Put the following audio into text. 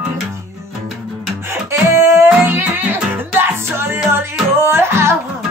With you. Hey, that's all I want.